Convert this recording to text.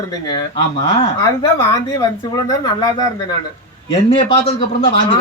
இருந்தீங்க. ஆமா. அதுதான் வாந்தியே வந்துச்சு. இவ்வளவு நேரம் நல்லா தான் இருந்தேன் நானு. என்னைய பார்த்ததுக்கு அப்புறம் தான் வாந்தி.